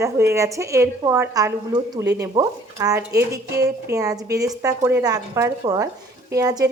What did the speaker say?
হয়ে গেছে, এরপর আলুগুলো তুলে নেব। আর এদিকে পেঁয়াজ বেরেস্তা করে রাখবার পর পেঁয়াজের